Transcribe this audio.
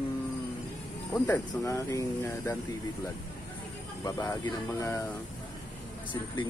Contents ng aking Dan TV vlog. Babahagi ng mga simpleng